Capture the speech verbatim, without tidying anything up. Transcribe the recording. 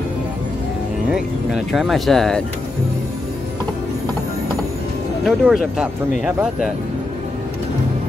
Alright, I'm gonna try my side. No doors up top for me. How about that?